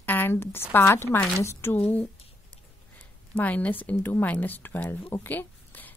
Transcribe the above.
And this part minus 2 minus into minus 12. Okay.